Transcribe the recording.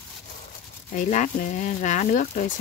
Đấy, lát nữa rá nước rồi.